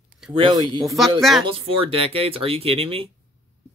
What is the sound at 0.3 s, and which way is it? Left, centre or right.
Speech, centre.